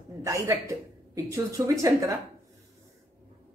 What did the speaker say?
Direct pictures చూపించాను కదా.